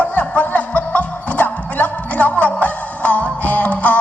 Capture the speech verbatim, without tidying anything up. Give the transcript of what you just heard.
แลบฟันแลบปั๊บปั๊บพี่จับไปรับพี่น้องลงไป ออนแอนอ